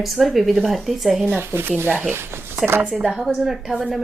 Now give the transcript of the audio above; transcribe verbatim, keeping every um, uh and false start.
वर विविध भारतीचं हे नागपूर केंद्र आहे. सकाळचे दहा वाजून अठ्ठावन्न.